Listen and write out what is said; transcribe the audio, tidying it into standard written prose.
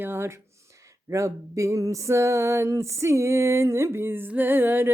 Yar. Rabbim sensin bizlere.